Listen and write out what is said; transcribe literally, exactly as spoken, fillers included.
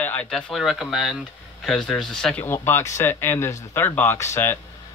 I definitely recommend, because there's the second box set and there's the third box set.